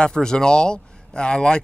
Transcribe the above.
Rafters and all. I like